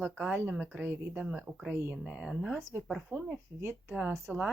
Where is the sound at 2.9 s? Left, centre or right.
Centre.